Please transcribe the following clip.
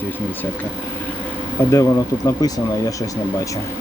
280. А де воно тут написано, я щось не бачу.